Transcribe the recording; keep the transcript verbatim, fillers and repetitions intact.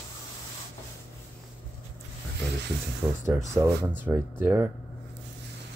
Brother Prince and Full Star Sullivan's right there.